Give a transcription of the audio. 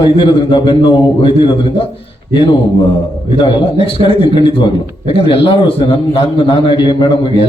ಇದಿರೋದ್ರಿಂದ, ಬೆನ್ನು ಇದಿರೋದ್ರಿಂದ ಏನು ಇದಾಗಲ್ಲ. ನೆಕ್ಸ್ಟ್ ಕರಿತೀನಿ ಖಂಡಿತವಾಗ್ಲು. ಯಾಕಂದ್ರೆ ಎಲ್ಲರೂ ಅಷ್ಟೇ, ನಾನಾಗ್ಲಿ, ಮೇಡಮ್.